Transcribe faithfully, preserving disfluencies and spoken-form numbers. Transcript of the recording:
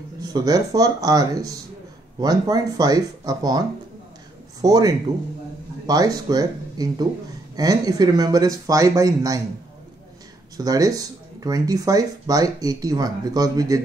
So therefore R is one point five upon four into pi square into n, if you remember, is five by nine. So that is twenty-five by eighty-one, because we did.